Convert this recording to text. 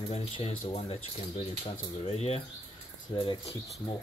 I'm going to change the one that you can put in front of the radio so that it keeps more.